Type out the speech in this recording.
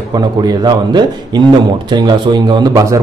பண்ணக்கூடியதான் வந்து இந்த மோட், சரிங்களா? ஸோ இங்கே வந்து பஸர்.